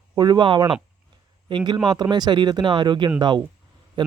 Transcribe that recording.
ഒഴിവാവണം. എങ്കിൽ മാത്രമേ ശരീരത്തിന് ആരോഗ്യം ഉണ്ടാവൂ.